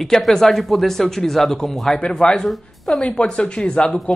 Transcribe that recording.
E que apesar de poder ser utilizado como hypervisor, também pode ser utilizado